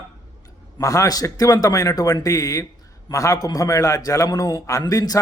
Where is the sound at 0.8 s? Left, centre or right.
Left.